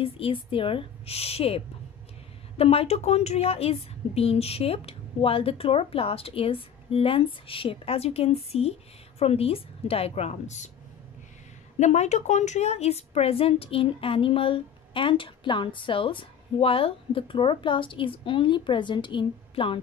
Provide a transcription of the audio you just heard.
Is their shape. The mitochondria is bean-shaped while the chloroplast is lens-shaped, as you can see from these diagrams. The mitochondria is present in animal and plant cells, while the chloroplast is only present in plant.